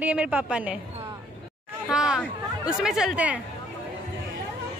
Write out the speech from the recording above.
ये मेरे पापा ने। हाँ उसमें चलते हैं।